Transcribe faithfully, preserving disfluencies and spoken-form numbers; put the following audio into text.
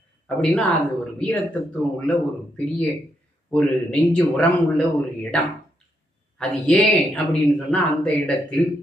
அப்படின்னா அது ஒரு வீரத்தத்துவம் உள்ள ஒரு பெரிய ஒரு நெஞ்சு உரம் உள்ள ஒரு இடம். அது ஏன் அப்படின்னு சொன்னால் அந்த இடத்தில்.